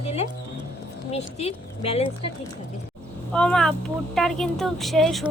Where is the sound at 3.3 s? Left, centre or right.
Centre.